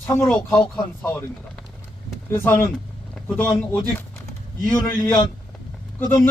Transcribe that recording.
참으로 가혹한 4월입니다. 회사는 그동안 오직 이윤을 위한 끝없는